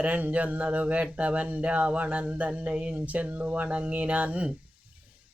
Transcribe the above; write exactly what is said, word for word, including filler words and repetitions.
ചൊന്നതു കേട്ടവൻ രാവണൻ തന്നെയും ചെന്നു വണങ്ങിനാൻ.